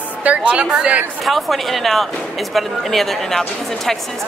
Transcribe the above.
13-6. California In-N-Out is better than any other In-N-Out because in Texas,